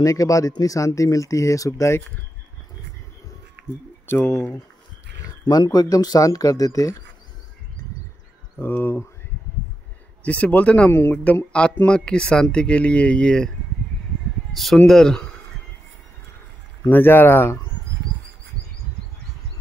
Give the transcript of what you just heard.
आने के बाद इतनी शांति मिलती है, सुखदायक, जो मन को एकदम शांत कर देते, जिसे बोलते ना हम एकदम आत्मा की शांति के लिए ये सुंदर नज़ारा।